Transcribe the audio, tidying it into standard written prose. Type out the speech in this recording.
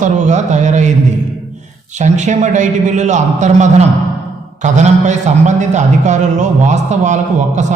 తరువుగా తయారైంది. సంక్షేమ డైట్ బిల్లుల అంతర్మథనం కథనంపై సంబంధిత అధికారుల్లో వాస్తవాలకు ఒక్కసారి.